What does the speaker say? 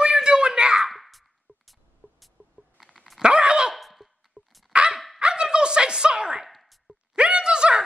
What you're doing now? All right, well, I'm gonna go say sorry. You didn't deserve